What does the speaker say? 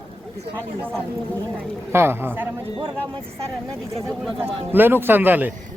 खाली सारं हे नाही. हां हां. सारं म्हणजे बोरगाव म्हणजे सारं नदीच्या जवळच असतं. लय नुकसान झालंय.